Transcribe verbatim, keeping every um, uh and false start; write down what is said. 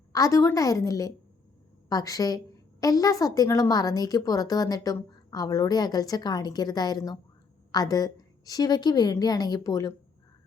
അതുകൊണ്ടായിരുന്നില്ലേ? പക്ഷേ എല്ലാ സത്യങ്ങളും മറനീക്കി പുറത്തു വന്നിട്ടും അവളോട് അകൽച്ച കാണിക്കരുതായിരുന്നു. അത് ശിവയ്ക്ക് വേണ്ടിയാണെങ്കിൽ പോലും.